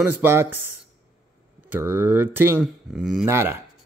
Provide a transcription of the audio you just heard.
Bonus box 13. Nada.